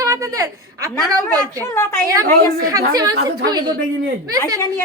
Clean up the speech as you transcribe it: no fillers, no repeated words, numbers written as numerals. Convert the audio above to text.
আপনাদের, আপনারাও বলতেন। এরকম খামচি মামচি থুইনি। বুঝেছেন?